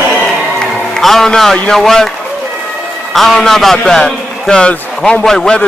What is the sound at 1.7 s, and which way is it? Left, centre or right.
Speech, centre.